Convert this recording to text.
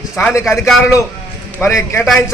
స్థానిక అధికారులు మరి కేటాయించాలి.